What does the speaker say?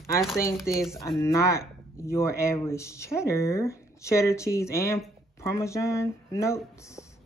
I think this not your average cheddar cheese and Parmesan notes.